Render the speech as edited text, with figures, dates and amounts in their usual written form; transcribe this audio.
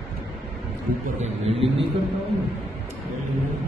ઉપર કંઈક વેલ્ડિંગ નહીં કરતા હોય ને? વેલ્ડિંગ.